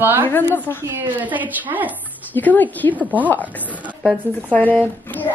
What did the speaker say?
Even the box is cute. It's like a chest. You can keep the box. Benson's excited.